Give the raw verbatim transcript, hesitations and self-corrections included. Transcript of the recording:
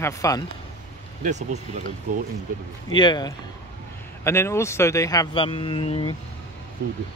Have fun. They're supposed to be like a go in bit. Yeah. And then also they have um Food.